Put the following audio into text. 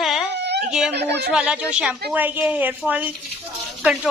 है ये मूज वाला जो शैम्पू है, ये hair fall control.